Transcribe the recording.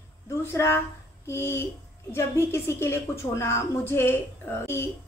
दूसरा कि जब भी किसी के लिए कुछ होना, मुझे।